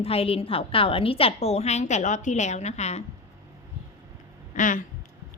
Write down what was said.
ไพลินเผาเก่า อันนี้จัดโปรให้ตั้งแต่รอบที่แล้วนะคะ อ่ะ